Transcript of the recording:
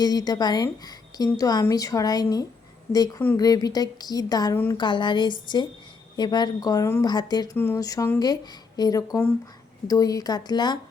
দিতে পারেন, কিন্তু আমি ছড়াইনি। দেখুন গ্রেভিটা কি দারুণ কালার এসছে। এবার গরম ভাতের সঙ্গে এরকম দই কাতলা।